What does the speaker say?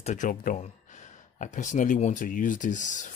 The job done. I personally want to use this.